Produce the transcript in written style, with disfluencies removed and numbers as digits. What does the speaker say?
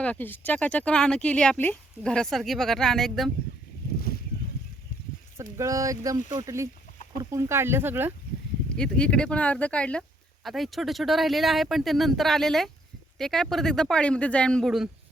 बघा की चकाचक रानं केली आपली घरासारखी. बघा रानं एकदम सगळं एकदम टोटली खुरपून काढलं सगळं. इकडे पण अर्ध काढलं. आता हे छोटं छोटं राहिलेलं आहे, पण ते नंतर आलेलं आहे. ते काय परत एकदा पाळीमध्ये जाईन बुडून.